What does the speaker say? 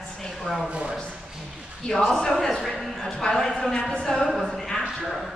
Snake Oil Wars. He also has written a Twilight Zone episode, was an actor, a